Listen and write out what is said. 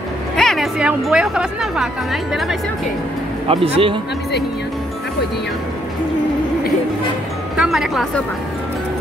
É, né? Se é um boi, eu acabo sendo a vaca, né? E Bela vai ser o quê? A bezerra. A bezerrinha. A coidinha. Tá, Maria Clara, sopa.